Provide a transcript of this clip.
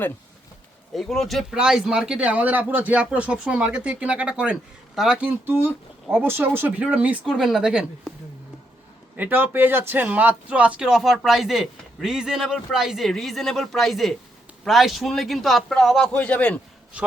এইগুলোর যে প্রাইস মার্কেটে, আমাদের আপুরা যে আপুরা সবসময় মার্কেট থেকে কেনাকাটা করেন তারা কিন্তু অবশ্যই অবশ্যই ভিডিওটা মিস করবেন না। দেখেন এটাও পেয়ে যাচ্ছেন মাত্র আজকের অফার প্রাইসে, রিজনেবল প্রাইসে, রিজনেবল প্রাইসে। প্রাইস শুনলে কিন্তু আপনারা অবাক হয়ে যাবেন।